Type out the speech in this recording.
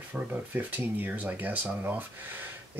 For about 15 years, I guess, on and off.